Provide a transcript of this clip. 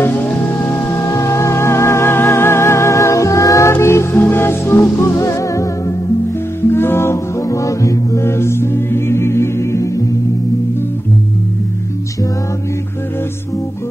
გამიქრეს უკვე გამხმარი ფესვი, ჩამიქრეს უკვე.